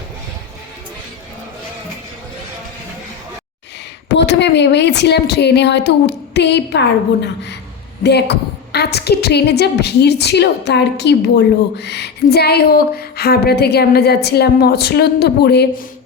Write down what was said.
প্রথমে ভেবেইছিলাম ট্রেনে হয়তো উঠতেই পারবো না। দেখো আজকে ট্রেনে যা ভিড় ছিল তার কি বলবো। যাই হোক, হাবড়া থেকে আমরা যাচ্ছিলাম মছলন্দপুরে।